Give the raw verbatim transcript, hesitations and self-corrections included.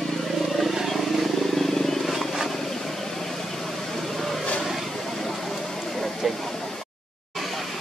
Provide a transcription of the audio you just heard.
ចេញ។